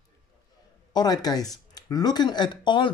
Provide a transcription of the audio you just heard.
Alright guys, looking at all